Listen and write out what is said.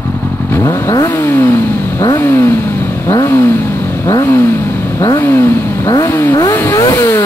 (no speech)